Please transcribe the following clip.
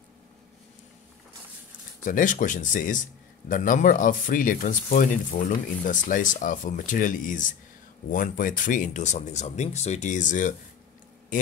So next question says the number of free electrons per unit volume in the slice of a material is 1.3 into something something. So it is.